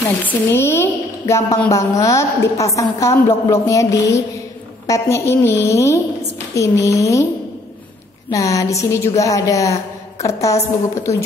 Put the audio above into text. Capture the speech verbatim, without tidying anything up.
Nah, di sini gampang banget dipasangkan blok-bloknya di padnya ini seperti ini. Nah, di sini juga ada kertas buku petunjuk.